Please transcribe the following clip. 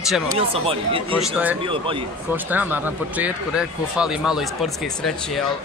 Ćemo. Bili su bolji, Ko što je Amar na početku rekao, fali malo i sportske sreće, ali